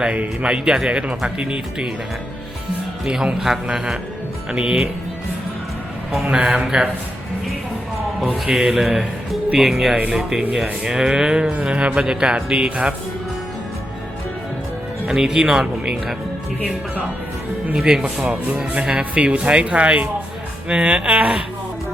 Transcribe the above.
ไรมาอยุธยาทีไรก็จะมาพักที่นี่ทุกทีนะฮะ นี่ห้องพักนะฮะ อันนี้ ห้องน้ำครับ โอเคเลย เตียงใหญ่เลยเตียงใหญ่เออนะครับบรรยากาศดีครับ อันนี้ที่นอนผมเองครับ มีเพลงประกอบ มีเพลงประกอบด้วยนะฮะ feel ไทยๆนะฮะอ่ะ